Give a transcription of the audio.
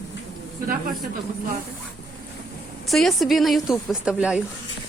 Куди хочете то послати? Це я собі на Ютуб виставляю.